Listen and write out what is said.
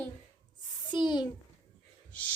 Sin.